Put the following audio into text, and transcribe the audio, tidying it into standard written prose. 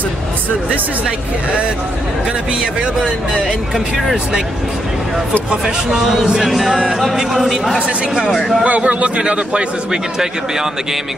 So this is like gonna be available in computers, like for professionals and people who need processing power. Well, we're looking at other places we can take it beyond the gaming.